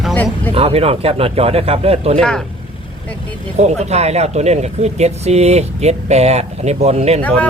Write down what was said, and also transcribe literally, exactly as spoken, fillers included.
เอาพี่น้องแคปหน้าจอด้วยครับเด้อตัวเน้น ค่ะ เลขติด โค้งสุดท้ายแล้วตัวเน้นก็คือเจ็ดสี่เจ็ดแปดอันนี้บนเน้นบน